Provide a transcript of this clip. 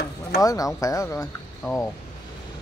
Máy mới nào không khỏe rồi. Ồ.